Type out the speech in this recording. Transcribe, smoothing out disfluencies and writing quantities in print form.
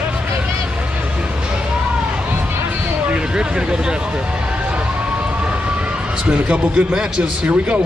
You're gonna grip, you're gonna go to ref grip. It's been a couple good matches. Here we go.